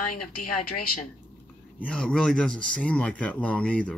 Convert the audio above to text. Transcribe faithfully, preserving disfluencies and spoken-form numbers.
Of dehydration. You know, it really doesn't seem like that long either.